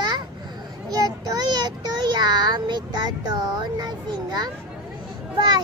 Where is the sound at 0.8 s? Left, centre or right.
Right.